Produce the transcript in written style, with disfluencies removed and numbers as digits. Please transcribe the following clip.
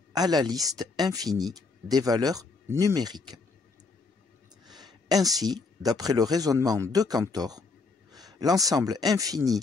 À la liste infinie des valeurs numériques. Ainsi, d'après le raisonnement de Cantor, l'ensemble infini.